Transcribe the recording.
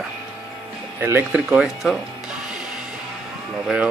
Eléctrico esto lo veo.